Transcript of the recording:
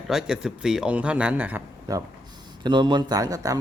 874 องค์เท่านั้นนะครับครับ จำนวนมวลสารก็ตาม